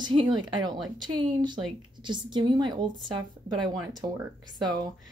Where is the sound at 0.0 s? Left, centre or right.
Centre.